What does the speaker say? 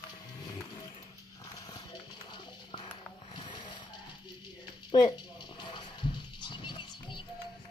Wait.